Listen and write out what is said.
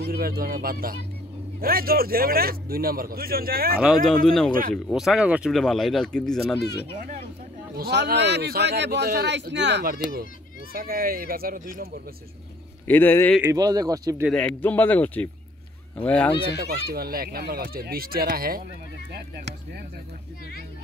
দোকানে বাদ দা। দুই নাম্বার কষ্ট। ভালো, দুই নম্বর কষ্ট। ওসাকা কষ্টটা ভালো, এটা কি দিছে না দিছে? ওসাকা দুই নাম্বার দিব। ওসাকা এই বাজারে দুই নম্বর বেচে। এটা এই বলা যে কষ্টিপ, এটা একদম বাজে কষ্টিপ। আমরা আনছে একটা কষ্টি বানলে এক নাম্বার কষ্টি 20 টাকা। হ্যাঁ।